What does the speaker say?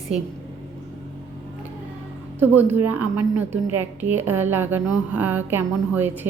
তো বন্ধুরা, আমার নতুন র্যাকটি লাগানো কেমন হয়েছে?